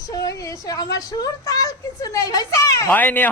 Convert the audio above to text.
এসো, আমার সুর তাল কিছু নেই, হয়েছে? হয়নি।